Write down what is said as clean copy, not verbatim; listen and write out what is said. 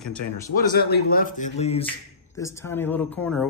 Container. So what does that leave left? It leaves this tiny little corner.